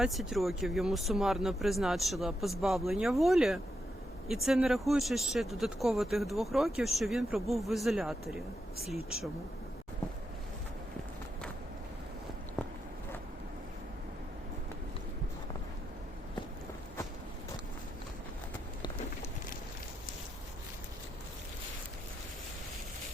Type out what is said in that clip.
20 років йому сумарно призначила позбавлення волі, і це не рахуючи ще додатково тих 2 років, що він пробув в ізоляторі в слідчому.